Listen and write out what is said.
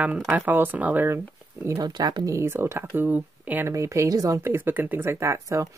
I follow some other, you know, Japanese otaku anime pages on Facebook and things like that. So